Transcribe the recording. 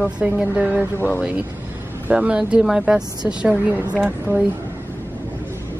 Thing individually, but I'm going to do my best to show you exactly.